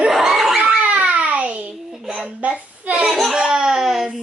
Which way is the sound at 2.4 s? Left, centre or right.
Right.